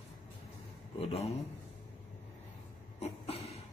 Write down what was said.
Go down.